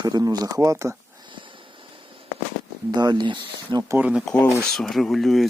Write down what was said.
Ширину захвата. Далі опорне колесо регулюється.